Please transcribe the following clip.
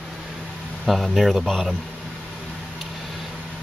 near the bottom.